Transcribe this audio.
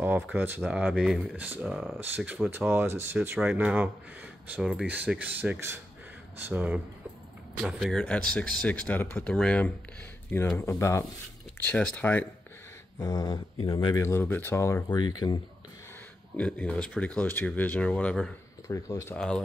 Offcuts of the I-beam. It's 6 foot tall as it sits right now, so it'll be 6'6". So I figured at 6'6" that'll put the ram, you know, about chest height, you know, maybe a little bit taller, where you can, you know, it's pretty close to your vision or whatever, pretty close to eye level.